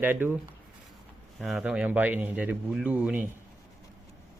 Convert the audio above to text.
Dadu. Ha, tengok yang baik ni, dia ada bulu ni.